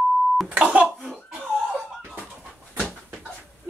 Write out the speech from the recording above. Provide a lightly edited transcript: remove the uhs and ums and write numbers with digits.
Oh!